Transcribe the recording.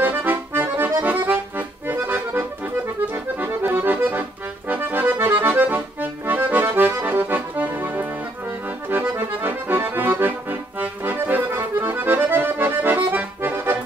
(no speech)